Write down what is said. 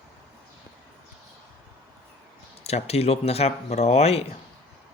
จับที่ลบนะครับ100